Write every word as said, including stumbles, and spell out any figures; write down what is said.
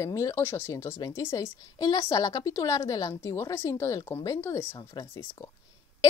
De mil ochocientos veintiséis en la sala capitular del antiguo recinto del convento de San Francisco.